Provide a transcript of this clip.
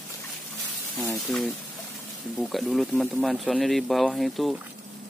Nah, itu dibuka dulu teman-teman, soalnya di bawahnya itu.